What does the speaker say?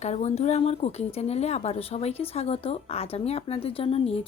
নমস্কার বন্ধুরা, আমার কুকিং চ্যানেলে আবারও সবাইকে স্বাগত। আজ আমি আপনাদের জন্য নিয়ে